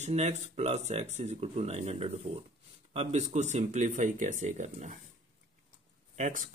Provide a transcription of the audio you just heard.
X plus x is equal to 904। अब इसको simplify कैसे करना है, x।